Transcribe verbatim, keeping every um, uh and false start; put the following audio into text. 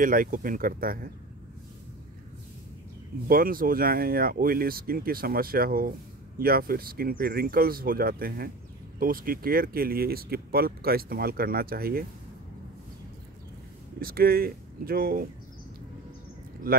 Lycopene करता है। Burns हो जाएं या ऑयली स्किन की समस्या हो या फिर स्किन पे रिंकल्स हो जाते हैं तो उसकी केयर के लिए इसके पल्प का इस्तेमाल करना चाहिए। इसके जो।